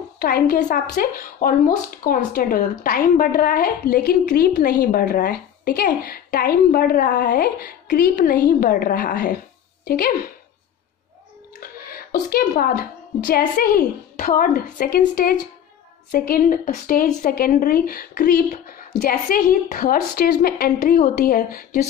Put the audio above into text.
Time के हिसाब से ऑलमोस्ट कांस्टेंट हो जाता है। टाइम बढ़ रहा है लेकिन क्रीप नहीं बढ़ रहा है, ठीक है, टाइम बढ़ रहा है, क्रीप नहीं बढ़ रहा है, ठीक है। उसके बाद जैसे ही third second stage secondary creep, जैसे ही थर्ड स्टेज में एंट्री होती है, जिस